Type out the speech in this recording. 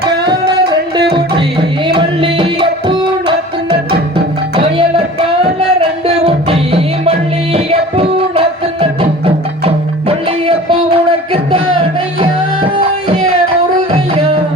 ரெண்டு புட்டி மல்லிகைப்பூ நாத்து நட்டு, வயலக்கான ரெண்டு புட்டி மல்லிகைப்பூ நாத்து நட்டு, மல்லிகைப்பூ உனக்கு தானையா ஏ முருகையா.